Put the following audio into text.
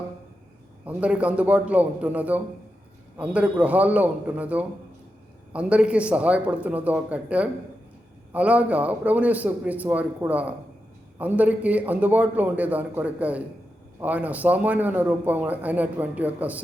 అందరికి అందుబాటులో ఉంటున్నదో, అందరి గృహాల్లో ఉంటున్నదో, అందరికీ సహాయపడుతున్నదో కట్టే, అలాగా ప్రభుయేసు క్రీస్తు వారు కూడా అందరికీ అందుబాటులో ఉండేదాని కొరకై ఆయన సామాన్యమైన రూపం అయినటువంటి యొక్క.